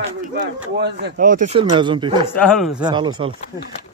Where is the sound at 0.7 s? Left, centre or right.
Right; by 2.1 s centre.